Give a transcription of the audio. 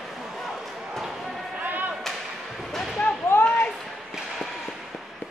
Let's go, boys!